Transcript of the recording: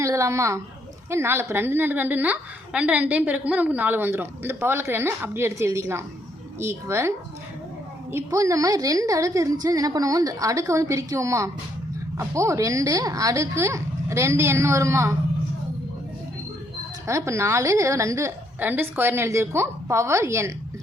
எழுதலாமா? ஏன் நாலு? இப்போ ரெண்டு ரெண்டு ரெண்டுன்னா ரெண்டு ரெண்டு டைம் பெருக்கும்போது நமக்கு நாலு வந்துடும். இந்த பவரில் இருக்கிற எண்ணை அப்படியே எடுத்து எழுதிக்கலாம். ஈக்குவல். இப்போது இந்த மாதிரி ரெண்டு அடுக்கு இருந்துச்சுன்னா என்ன பண்ணுவோம்? இந்த அடுக்கை வந்து பிரிக்குவோமா? அப்போது ரெண்டு அடுக்கு ரெண்டு என்ன வருமா? அதான் இப்போ நாலு, இது ரெண்டு ரெண்டு ஸ்கொயர்னு எழுதியிருக்கோம். Power n.